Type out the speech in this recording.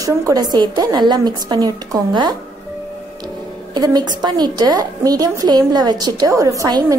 Mushroom கூட சேர்த்து நல்லா மிக்ஸ் பண்ணி விட்டுக்கோங்க. இதை மிக்ஸ் பண்ணிவிட்டு மீடியம் ஃப்ளேமில் வச்சுட்டு ஒரு 5 மினிட்ஸ்.